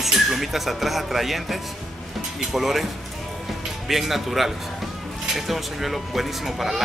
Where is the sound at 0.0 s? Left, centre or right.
Centre.